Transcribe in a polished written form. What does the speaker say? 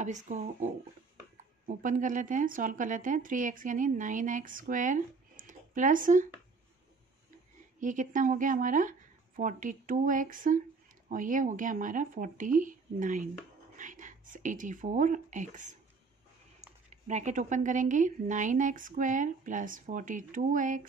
अब इसको ओपन कर लेते हैं, सॉल्व कर लेते हैं। 3x यानी 9x square plus ये कितना हो गया हमारा 42x और ये हो गया हमारा 49 minus 84x। Bracket open करेंगे, 9x square plus 42x।